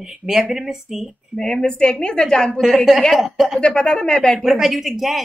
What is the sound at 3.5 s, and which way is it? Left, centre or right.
Speech, left.